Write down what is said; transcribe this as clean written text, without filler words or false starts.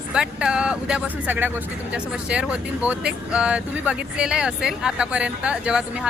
But उद्यापासून सगळ्या गोष्टी तुमच्यासोबत शेअर होतील. बहुतेक तुम्ही बघितलेलं असेल आतापर्यंत, जेव्हा तुम्ही हा.